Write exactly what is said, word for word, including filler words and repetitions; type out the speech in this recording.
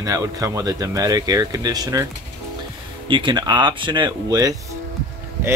And that would come with a Dometic air conditioner. You can option it with